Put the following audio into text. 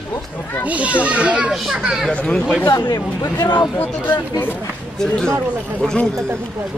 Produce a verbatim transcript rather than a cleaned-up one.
Bonjour.